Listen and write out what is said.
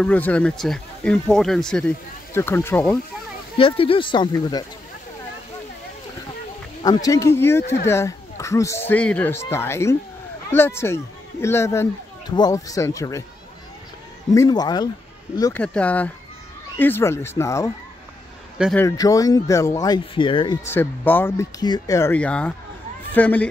Jerusalem, it's an important city to control. You have to do something with it. I'm taking you to the Crusaders' time, let's say 11th, 12th century. Meanwhile, look at the Israelis now that are enjoying their life here. It's a barbecue area, family.